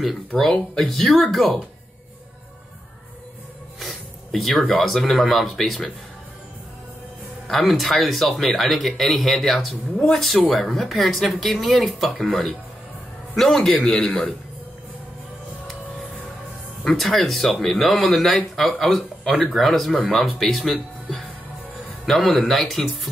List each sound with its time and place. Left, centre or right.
0.4 s speech: centre
3.8 s speech: centre
7.4 s speech: centre
9.9 s speech: centre
10.5 s speech: centre
13.3 s speech: centre
16.9 s speech: centre
22.1 s speech: centre
22.5 s speech: centre